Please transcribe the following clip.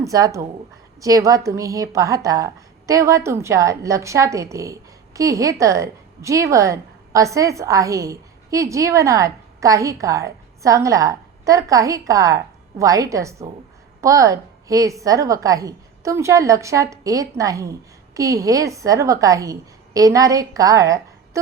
जातो. जेव्हा तुम्ही हे पाहता तेव्हा तुमच्या लक्षात येते की हे तर जीवन असेच आहे की जीवनात काही काळ चांगला तर काही काळ वाईट असतो. पण हे सर्व काही तुमच्या लक्षात येत नाही की हे सर्व काही येणारे काळ.